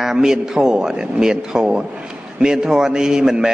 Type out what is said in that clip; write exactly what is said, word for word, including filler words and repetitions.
មានធម៌មានធម៌មានធម៌នេះមិនមែន។